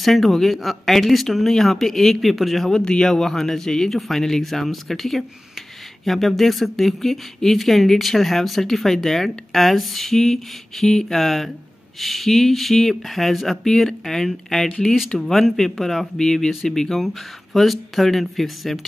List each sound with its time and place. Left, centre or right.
0.0 s speech: centre
2.7 s speech: left
3.1 s speech: centre
16.9 s speech: centre